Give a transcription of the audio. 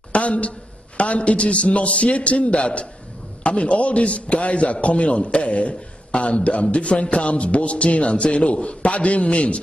And it is nauseating that, I mean, all these guys are coming on air and different camps boasting and saying, oh, pardon memes.